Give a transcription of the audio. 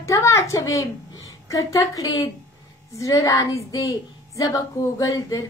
ته واچوې، که ته کړې زړه رانږدې زه به کوګل در.